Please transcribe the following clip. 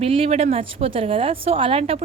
Bill ఇవ్వడం మర్చిపోతారు కదా. సో అలాంటప్పుడు.